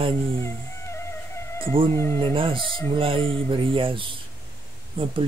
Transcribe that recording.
Kebun nenas mulai berhias.